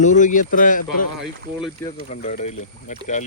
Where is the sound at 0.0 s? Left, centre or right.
Left.